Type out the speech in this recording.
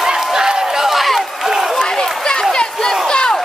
Let's go, Lewis! 20 seconds, let's go!